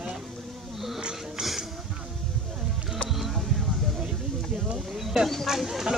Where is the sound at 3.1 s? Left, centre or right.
Centre.